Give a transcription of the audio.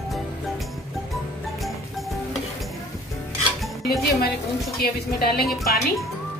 लीजिए हमारी भून चुकी है। अब इसमें डालेंगे पानी।